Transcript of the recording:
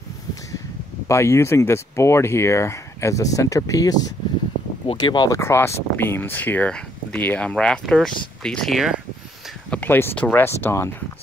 By using this board here as a centerpiece, we'll give all the cross beams here, the rafters, these here, a place to rest on.